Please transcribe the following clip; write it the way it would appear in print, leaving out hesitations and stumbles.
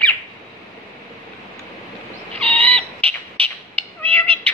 (no speech)